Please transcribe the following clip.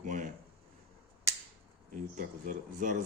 Має. І так от зараз.